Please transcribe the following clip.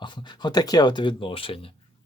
Отаке от відношення.